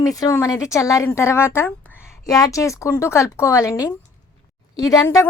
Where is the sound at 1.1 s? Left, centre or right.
Left.